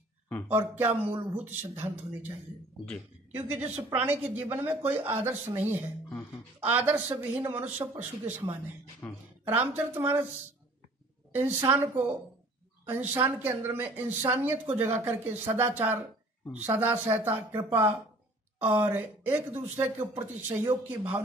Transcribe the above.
और क्या मूलभूत सिद्धांत होने चाहिए। जी। क्योंकि जिस प्राणी के जीवन में कोई आदर्श नहीं है, आदर्श विहीन मनुष्य पशु के समान है। रामचरितमानस इंसान को, इंसान के अंदर में इंसानियत को जगा करके सदाचार, सदाशयता, कृपा और एक दूसरे के प्रति सहयोग की भावना।